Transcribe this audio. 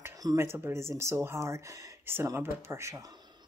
Metabolism so hard. It's not my blood pressure.